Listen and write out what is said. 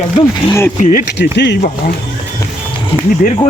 একদম পেট কেটে বাবা, কিডনি বের করে।